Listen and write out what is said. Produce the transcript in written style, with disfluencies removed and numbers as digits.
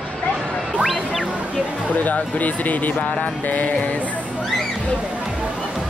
これがグリズリーリバーランです。